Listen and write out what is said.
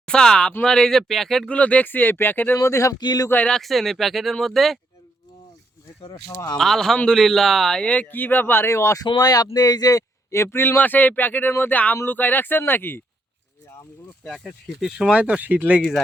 আচ্ছা, আপনার এই যে প্যাকেটগুলো দেখছি, এই প্যাকেটের মধ্যে সব কি লুকায় রাখছেন? এই প্যাকেটের মধ্যে? ভেতরে সব আম। আলহামদুলিল্লাহ। এ কি ব্যাপার, এই অসময় আপনি এই যে এপ্রিল মাসে এই প্যাকেটের মধ্যে আম লুকায় রাখছেন নাকি? এই আমগুলো প্যাকেট শীতের সময় তো শীত লেগে যায়।